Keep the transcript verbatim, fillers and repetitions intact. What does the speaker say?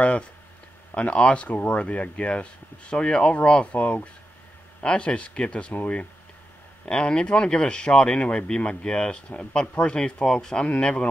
An Oscar worthy, I guess. So yeah, overall, folks, I say skip this movie. And if you wanna give it a shot anyway, be my guest. But personally, folks, I'm never gonna